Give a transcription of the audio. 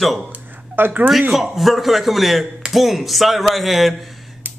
Though. Agree. He caught Roberto Clemente coming in, boom, solid right hand.